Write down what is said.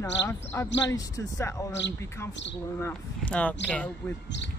I've managed to settle and be comfortable enough. Okay. You know, with.